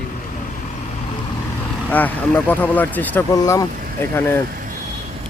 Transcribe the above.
আমরা কথা বলার চেষ্টা করলাম এখানে।